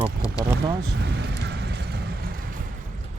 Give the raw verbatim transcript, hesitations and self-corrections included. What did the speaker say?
Коробка передач.